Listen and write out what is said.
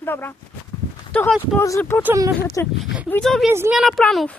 Dobra. To chodź po potrzebne rzeczy. Widzowie, zmiana planów.